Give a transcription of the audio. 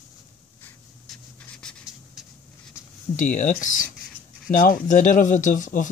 dx. Now the derivative of